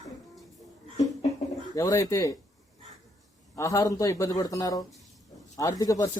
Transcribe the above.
ఎవరైతే ఆహారంతో ఇబ్బంది పడుతున్నారో, ఆర్థిక పరిస్థితి.